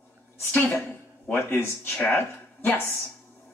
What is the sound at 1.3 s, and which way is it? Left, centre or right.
Speech, left.